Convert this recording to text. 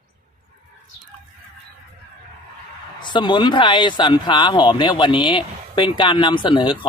สมุนไพรสันพร้าหอมเนี่ยวันนี้เป็นการนำเสนอข